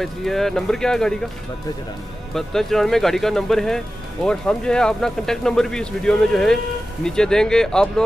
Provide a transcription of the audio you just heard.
है। नंबर क्या है गाड़ी का? 7294। 7294 गाड़ी का नंबर है। और हम जो है अपना कंटेक्ट नंबर भी इस वीडियो में जो है नीचे देंगे। आप लोग।